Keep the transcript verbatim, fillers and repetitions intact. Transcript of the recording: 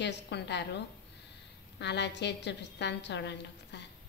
చేసుకుంటారు. అలా చేసి చూపిస్తాను చూడండి ఒకసారి.